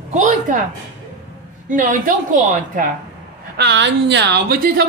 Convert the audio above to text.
Conta! Não, então conta. Ah, não, você só